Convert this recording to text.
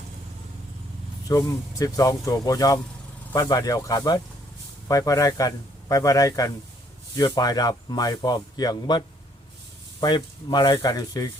ซุม 12 ตัวบ่ยอม ฟันบาดเดียวขาดเบิด ไปบ่ได้กัน ไปบ่ได้กัน ยืดปลายดาบไหม้พร้อมเกลี้ยงเบิด ไปมาลัยกันสี